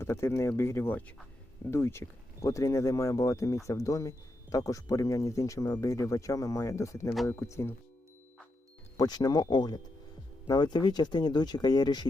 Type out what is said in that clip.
Портативний обігрівач. Дуйчик, котрий не займає багато місця в домі, також в порівнянні з іншими обігрівачами має досить невелику ціну. Почнемо огляд. На лицевій частині дуйчика є решітка.